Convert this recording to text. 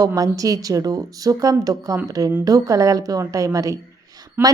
మంచి చెడు, సుఖం దుఃఖం రెండూ కలగలిపి ఉంటాయి. మరి.